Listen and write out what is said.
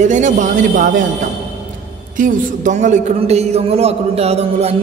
ఏదైనా బావిని బావే అంటాం. థీవ్స్ దొంగలు, ఇక్కడుంటే ఈ దొంగలు, అక్కడుంటే ఆ దొంగలు. అన్ని.